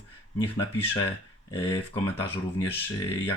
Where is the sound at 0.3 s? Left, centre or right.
Centre.